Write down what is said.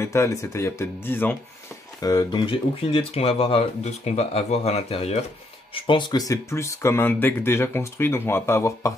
Métal et c'était il y a peut-être 10 ans. Donc j'ai aucune idée de ce qu'on va avoir à l'intérieur. Je pense que c'est plus comme un deck déjà construit, donc on va pas avoir.